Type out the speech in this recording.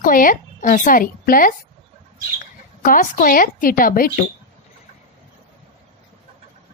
Square, sorry, plus cos square theta by 2.